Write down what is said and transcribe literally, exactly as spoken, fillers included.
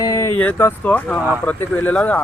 येत असतो अं, प्रत्येक वेळेला.